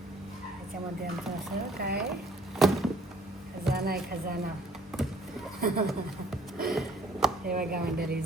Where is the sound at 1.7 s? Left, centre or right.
Right.